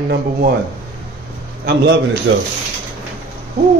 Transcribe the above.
Number one. I'm loving it though. Woo.